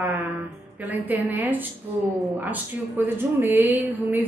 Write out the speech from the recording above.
Pela internet, por acho que coisa de um mês, um mês.